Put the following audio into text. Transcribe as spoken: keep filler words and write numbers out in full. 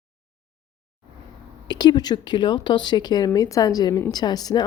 iki buçuk kilo toz şekerimi tenceremin içerisine